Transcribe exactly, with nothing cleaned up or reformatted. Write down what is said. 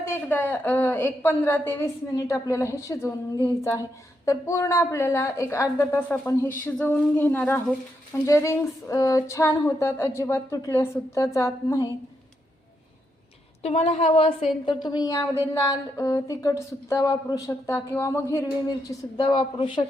एकदा एक पंधरा ते वीस मिनिट आपल्याला हे शिजवून घ्यायचं आहे. तर पूर्ण आपल्याला एक अर्धा तास आपण हे शिजवून घेणार आहोत. म्हणजे रिंग्स छान होतात, अजिबात तुटल्यासुद्धा जात नाही. तुम्हाला हवं असेल तर तुम्ही यामध्ये लाल तिखटसुद्धा वापरू शकता किंवा मग हिरवी मिरचीसुद्धा वापरू शकता.